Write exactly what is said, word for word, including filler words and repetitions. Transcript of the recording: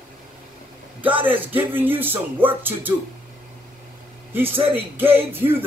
God has given you some work to do. He said he gave you the